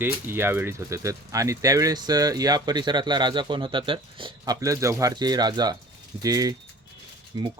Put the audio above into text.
ते यावेळीच होतं. तर आणि त्यावेळेस या परिसरातला राजा कोण होता? तर आपलं जव्हारचे राजा जे मुक.